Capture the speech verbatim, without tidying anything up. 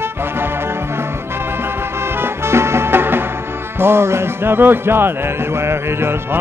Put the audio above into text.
Boris never got anywhere, he just hung.